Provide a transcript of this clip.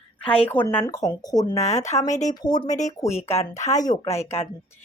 ใครคนนั้นของคุณนะ ถ้าไม่ได้พูดไม่ได้คุยกัน ถ้าอยู่ไกลกัน